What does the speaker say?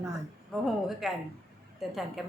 บ่ฮู้คือกัน แต่ท่านก็